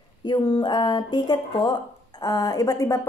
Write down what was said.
Yung ticket po, iba't iba po.